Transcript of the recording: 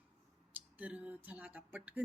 तर चला आता पटकन.